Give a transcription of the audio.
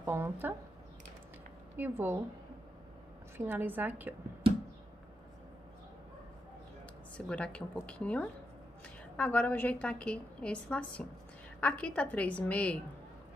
Ponta. E vou finalizar aqui, ó. Segurar aqui um pouquinho. Agora, eu vou ajeitar aqui esse lacinho. Aqui tá 3,5.